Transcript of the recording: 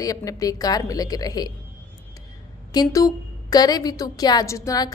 अपने अपने कार्य में लगे रहे। किंतु करे भी तो क्या, जितना।